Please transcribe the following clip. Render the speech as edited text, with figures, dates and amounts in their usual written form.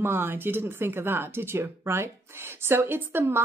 Mind. You didn't think of that, did you? Right? So it's the